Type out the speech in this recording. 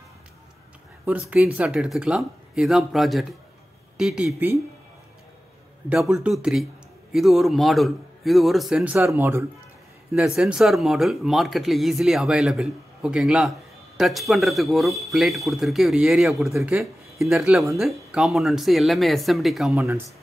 ஒரு ஸ்க்ரீன்ஷாட் எடுத்துக்கலாம். இதுதான் project TDP 223. இது ஒரு மாடுல், இது ஒரு சென்சார் மாடுல். இந்த சென்சார் மாடுல் மார்க்கெட்டில் ஈஸிலி அவைலபிள். ஓகேங்களா? டச் பண்ணுறதுக்கு ஒரு பிளேட் கொடுத்துருக்கு, ஒரு ஏரியா கொடுத்துருக்கு. இந்த இடத்துல வந்து காம்போனன்ட்ஸு எல்லாமே எஸ்எம்டி காம்போனன்ட்ஸ்.